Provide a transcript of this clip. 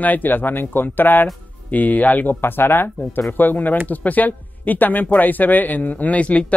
Y las van a encontrar y algo pasará dentro del juego, un evento especial. Y también por ahí se ve en una islita.